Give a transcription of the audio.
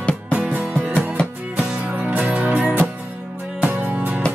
Life is short and live it well.